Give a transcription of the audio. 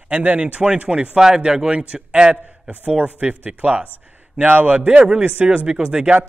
And then in 2025, they are going to add a 450 class. Now, they are really serious because they got